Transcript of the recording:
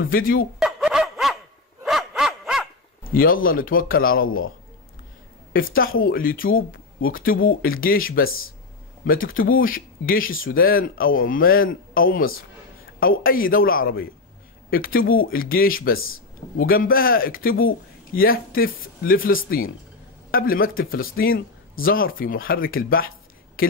الفيديو. يلا نتوكل على الله. افتحوا اليوتيوب واكتبوا الجيش بس، ما تكتبوش جيش السودان أو عمان أو مصر أو اي دولة عربية. اكتبوا الجيش بس، وجنبها اكتبوا يهتف لفلسطين. قبل ما اكتب فلسطين ظهر في محرك البحث.